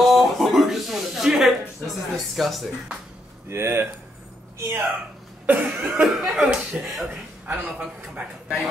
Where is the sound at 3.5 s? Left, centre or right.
Right.